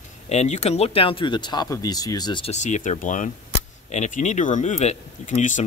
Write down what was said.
And you can look down through the top of these fuses to see if they're blown. And if you need to remove it, you can use some